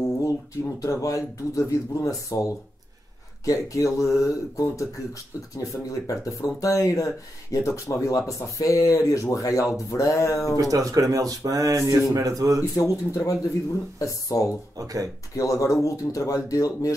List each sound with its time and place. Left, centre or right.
0.7 s speech: left
10.6 s speech: right
12.7 s speech: left
14.8 s speech: right
15.3 s speech: left